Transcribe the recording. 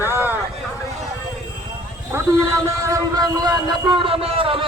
ক্ষুদিরামের এই বাংলা, নাথুরামের।